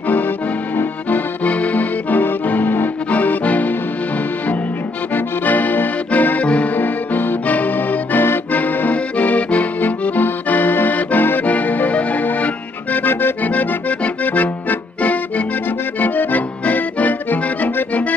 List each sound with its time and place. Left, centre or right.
0.7 s accordion: left
5.1 s accordion: left